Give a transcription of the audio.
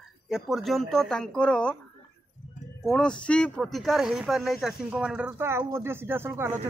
ଏପର୍ଯ୍ୟନ୍ତ ତାଙ୍କର କୌଣସି ପ୍ରତିକାର ହେଇପାରିନାହିଁ ଚାଷୀଙ୍କ ମାନଙ୍କର। ତ ଆଉ ମଧ୍ୟ ସିଧାସଳଖ ଆଲୋଚନା।